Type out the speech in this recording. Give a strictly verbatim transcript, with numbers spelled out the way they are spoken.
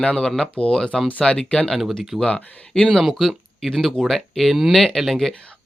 എന്ന് പറഞ്ഞാൽ പോ സംസാരിക്കാൻ അനുവദിക്കുക. ഇനി നമുക്ക് ഇതിന്റെ കൂടെ എന്നെ അല്ലെങ്കിൽ.